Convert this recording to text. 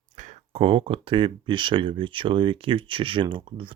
Кого коти більше люблять, чоловіків чи жінок?